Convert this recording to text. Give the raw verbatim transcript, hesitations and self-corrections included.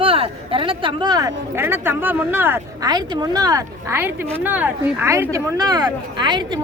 இரநூத்தம்பது, இரநூத்தம்பது, முந்நூறு, ஆயிரத்தி முந்நூறு, ஆயிரத்தி முந்நூறு, ஆயிரத்தி முந்நூறு, ஆயிரத்தி.